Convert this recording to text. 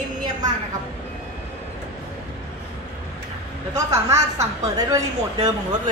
เงียบมากนะครับ แล้วก็สามารถสั่งเปิดได้ด้วยรีโมทเดิมของรถเลย